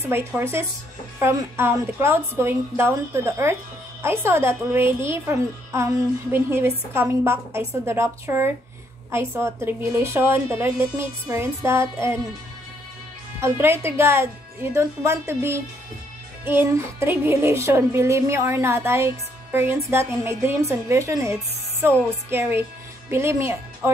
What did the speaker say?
White horses from the clouds going down to the earth. I saw that already from when he was coming back. I saw the rapture. I saw tribulation. The Lord let me experience that, and I pray to God, you don't want to be in tribulation, believe me or not. I experienced that in my dreams and vision. It's so scary, believe me or